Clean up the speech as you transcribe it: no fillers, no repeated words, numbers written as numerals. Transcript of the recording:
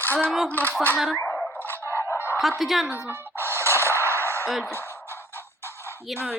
Adam yok mu aslanlarım? Patlıcanınız mı? Öldü. Yine öldü.